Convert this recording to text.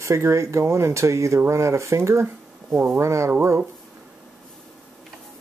Figure eight going until you either run out of finger or run out of rope.